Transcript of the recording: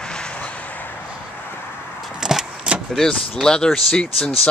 It is leather seats inside.